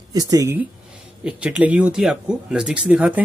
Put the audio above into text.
इस तरीके की एक चिट लगी होती है, आपको नजदीक से दिखाते हैं।